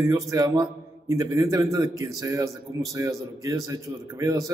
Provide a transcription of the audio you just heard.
Dios te ama independientemente de quién seas, de cómo seas, de lo que hayas hecho, de lo que vayas a hacer.